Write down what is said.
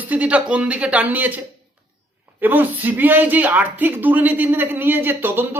পরিস্থিতিটা কোন দিকে টান নিয়েছে এবং সিবিআই যে আর্থিক দুর্নীতি নিয়ে যে তদন্ত।